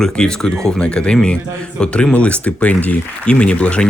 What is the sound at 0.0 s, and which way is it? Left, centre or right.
Speech, centre.